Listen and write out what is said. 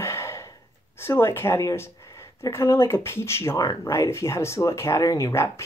Silhouette cat ears, they're kind of like a peach yarn, right? If you had a silhouette cat ear and you wrap